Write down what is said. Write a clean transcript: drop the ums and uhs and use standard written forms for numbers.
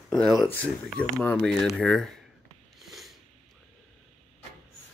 Now let's see if we get mommy in here.